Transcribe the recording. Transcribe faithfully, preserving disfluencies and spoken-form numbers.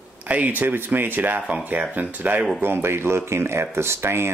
Hey YouTube, it's me, it's your iPhone Captain. Today we're going to be looking at the stand.